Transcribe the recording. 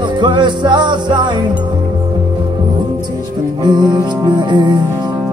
Größer sein. Und ich bin nicht mehr ich.